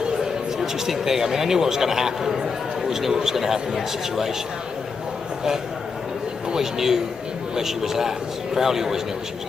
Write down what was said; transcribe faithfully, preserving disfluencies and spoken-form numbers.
It's an interesting thing. I mean, I knew what was gonna happen. I always knew what was gonna happen in the situation. But I always knew where she was at. Crowley always knew where she was